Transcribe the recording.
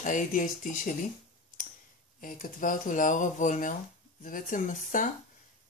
ה-ADHD שלי. כתבה אותו לאורה וולמר. זה בעצם מסע.